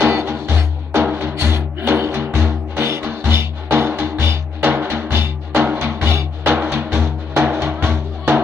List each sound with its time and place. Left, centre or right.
0.0 s music: right